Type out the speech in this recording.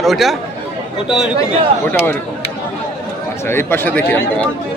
ওইটা? ওটাও এরকম। ওটাও এরকম। আচ্ছা, এই পাশে দেখি আমরা।